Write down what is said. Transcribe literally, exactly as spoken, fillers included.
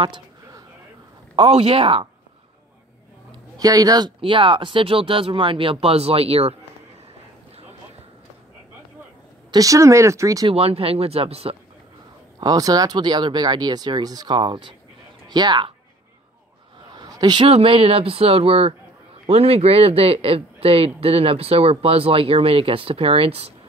Oh, yeah. Yeah, he does. Yeah, Sigil does remind me of Buzz Lightyear. They should have made a three two one Penguins episode. Oh, so that's what the Other Big Idea series is called. Yeah. They should have made an episode where... Wouldn't it be great if they if they did an episode where Buzz Lightyear made a guest appearance?